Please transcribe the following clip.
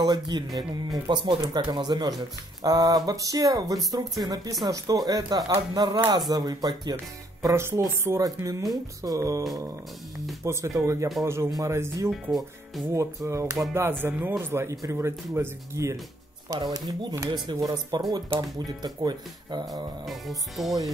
Холодильник. Ну, посмотрим, как оно замерзнет. Вообще в инструкции написано, что это одноразовый пакет. Прошло 40 минут после того, как я положил в морозилку. Вот, вода замерзла и превратилась в гель. Распарывать не буду, но если его распороть, там будет такой густой.